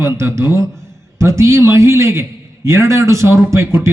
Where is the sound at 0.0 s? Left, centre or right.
Right.